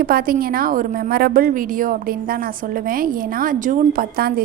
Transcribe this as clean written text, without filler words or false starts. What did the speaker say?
பார்த்தீங்கன்னா ஒரு memorable video அப்படின்னு தான் நான் சொல்லுவேன். ஏன்னா ஜூன் 10ஆம் தேதி.